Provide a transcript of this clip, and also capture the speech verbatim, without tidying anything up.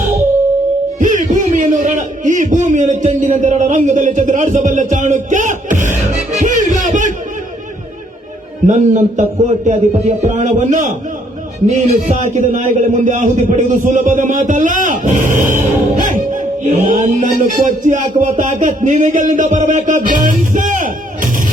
ಈ ಭೂಮಿಯನ್ನು ರಣ ಈ ಭೂಮಿಯನ್ನು ಚೆಂಡಿನಂತೆ ರಣರಂಗದಲ್ಲಿ ಚದುರಾಡಿಸಬಲ್ಲ ಚಾಣಕ್ಯ ಈ ರಾಬರ್ಟ್. ನನ್ನಂತ ಕೋಟ್ಯಾಧಿಪತಿಯ ಪ್ರಾಣವನ್ನು ನೀನು ಸಾಕಿದ ನಾಯಿಗಳ ಮುಂದೆ ಆಹುತಿ ಪಡೆಯುವುದು ಸುಲಭದ ಮಾತಲ್ಲ. ಹೇ! ನನ್ನನ್ನು ಕೊಚ್ಚಿ ಹಾಕುವ ತಾಕತ್ ನಿನಗೆಲ್ಲಿಂದ ಬರಬೇಕಾ ಗಂಡ್ಸ?